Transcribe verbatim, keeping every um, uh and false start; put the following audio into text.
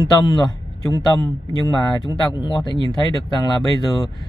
Tâm rồi, trung tâm, nhưng mà chúng ta cũng có thể nhìn thấy được rằng là bây giờ.